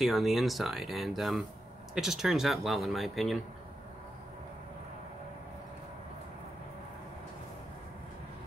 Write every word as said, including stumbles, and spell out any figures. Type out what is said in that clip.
On the inside, and um, it just turns out well in my opinion.